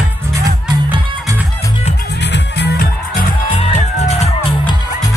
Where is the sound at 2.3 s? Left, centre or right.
Left.